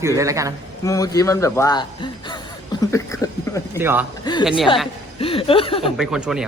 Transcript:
ถือเลยแล้วกันนะ เมื่อกี้มันแบบว่า จริงเหรอเห็นเหนียงไงผมเป็นคนโชว์เหนียง